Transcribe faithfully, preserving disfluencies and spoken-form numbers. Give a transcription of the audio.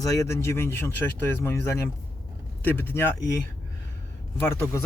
Za jeden dziewięćdziesiąt sześć to jest moim zdaniem typ dnia i warto go.